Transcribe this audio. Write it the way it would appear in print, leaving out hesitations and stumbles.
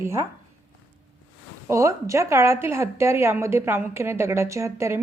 लिहा. अ, ज्या काळातील हत्यार यामध्ये प्रामुख्याने दगडाचे हत्यारे.